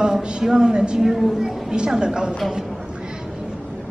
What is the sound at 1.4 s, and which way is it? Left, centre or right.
Speech, centre.